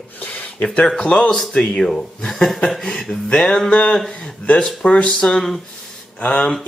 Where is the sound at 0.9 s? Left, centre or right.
Left.